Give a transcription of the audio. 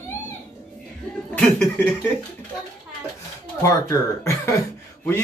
Parker, will you